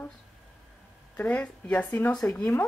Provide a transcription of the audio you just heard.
3, y así nos seguimos.